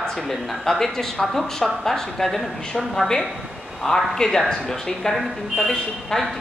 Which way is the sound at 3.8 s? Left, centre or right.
Centre.